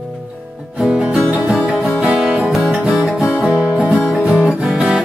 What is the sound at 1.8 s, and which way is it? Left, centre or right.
Music, centre.